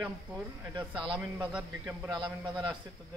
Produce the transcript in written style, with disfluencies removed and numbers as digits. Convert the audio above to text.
বিক্রমপুর, এটা হচ্ছে আলামিন বাজার, বিক্রমপুর আলামিন বাজার আসছে। তো।